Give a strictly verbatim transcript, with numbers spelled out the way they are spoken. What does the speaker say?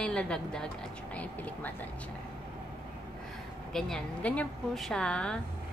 Yung nadagdag at saka yung pilik mata siya. Ganyan. Ganyan po siya.